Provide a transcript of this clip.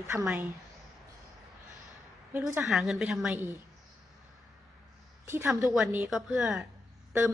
ทำไม ไม่รู้จะหาเงินไปทำไมอีก ที่ทำทุกวันนี้ก็เพื่อเติม